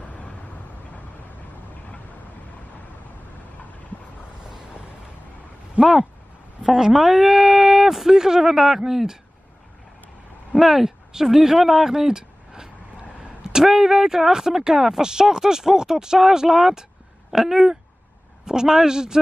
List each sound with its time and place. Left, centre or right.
5.8 s speech: right
6.7 s speech: centre
10.5 s a man's voice: centre